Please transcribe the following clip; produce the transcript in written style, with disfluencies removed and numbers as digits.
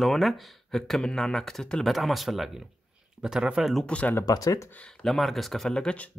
ስለሆነ ሕክምናና ክትትል በጣም አስፈላጊ ነው። በተረፈ lupus ያለባት ሴት ለማርገዝ ከፈለገች